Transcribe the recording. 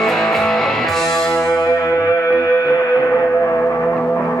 (no speech)